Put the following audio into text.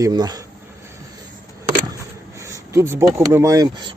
Тут збоку ми маємо.